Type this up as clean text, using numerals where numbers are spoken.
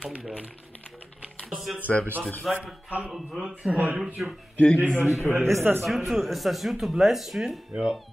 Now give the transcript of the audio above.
Kommen werden. Was jetzt Sehr wichtig. Was gesagt wird, kann und wird vor YouTube gegen Sie. Ist das YouTube Livestream? Ja.